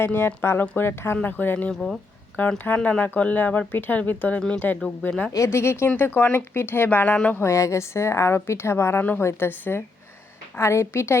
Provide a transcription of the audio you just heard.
নিয়ে ভালো করে ঠান্ডা করে নিব, কারণ ঠান্ডা না করলে আবার পিঠার ভিতরে মিঠাই ঢুকবে না। এদিকে কিন্তু অনেক পিঠাই বানানো হয়ে গেছে, আরও পিঠা বানানো হইতেছে। আর এই পিঠা।